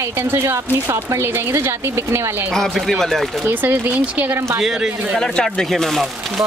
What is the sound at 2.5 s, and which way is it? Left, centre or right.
Speech, centre.